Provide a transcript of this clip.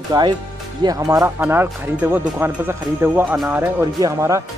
Guys ये हमारा अनार खरीदा हुआ, दुकान पर से खरीदा हुआ अनार है और ये हमारा।